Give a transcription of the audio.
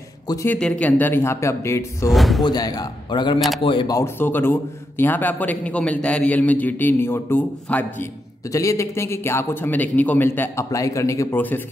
कुछ ही देर के अंदर यहाँ पे अपडेट शो हो जाएगा। और अगर मैं आपको अबाउट शो करूँ तो यहाँ पे आपको देखने को मिलता है Realme GT Neo 2 5G। तो चलिए देखते हैं कि क्या कुछ हमें देखने को मिलता है अप्लाई करने के प्रोसेस।